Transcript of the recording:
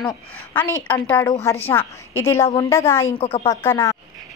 అని అంటాడు హర్ష. ఇదిలా ఉండగా ఇంకొక పక్కన.